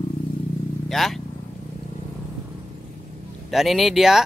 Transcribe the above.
Ya. Dan ini dia.